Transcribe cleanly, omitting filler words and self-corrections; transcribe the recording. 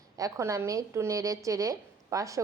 এখন আমি একটু নেড়ে চেড়ে 500